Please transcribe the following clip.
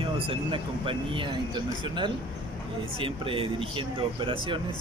En una compañía internacional, siempre dirigiendo operaciones.